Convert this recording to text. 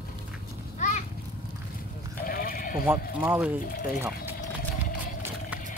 Kung hot ma ve te hŏ.